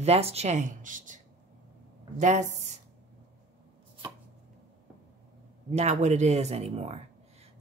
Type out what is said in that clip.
That's changed. That's not what it is anymore.